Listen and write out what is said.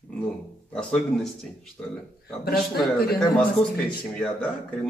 ну, особенностей, что ли. Обычная такая московская семья, да, коренной.